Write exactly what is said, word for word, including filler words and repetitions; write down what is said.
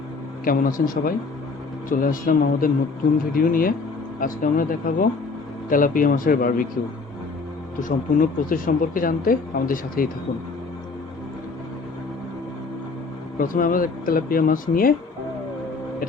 কেমন আছেন সবাই? চলে আসলাম আমাদের নতুন ভিডিও নিয়ে। আজকে আমরা দেখাবো তেলাপিয়া মাছের বারবিকিউ। তো সম্পূর্ণ প্রসেস সম্পর্কে জানতে আমাদের সাথেই থাকুন। প্রথমে আমরা তেলাপিয়া মাছ নিয়ে।